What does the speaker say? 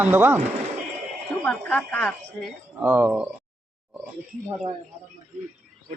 দোকান? তোমার কাকা আছে। ও।